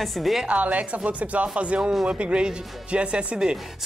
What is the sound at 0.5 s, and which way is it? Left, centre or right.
Speech, right.